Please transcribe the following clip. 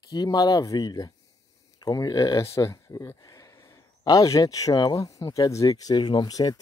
Que maravilha. Como é essa a gente chama, não quer dizer que seja o nome científico.